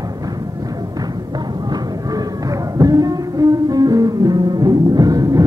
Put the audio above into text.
(no speech)